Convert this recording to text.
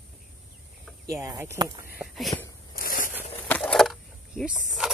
Yeah, I can't. You're